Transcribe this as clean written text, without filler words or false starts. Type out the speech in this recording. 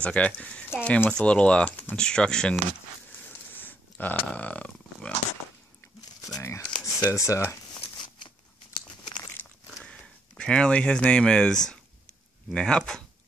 Okay. Came with a little instruction thing. It says, apparently his name is Nap.